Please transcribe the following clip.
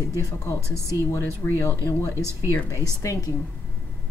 It difficult to see what is real and what is fear-based thinking.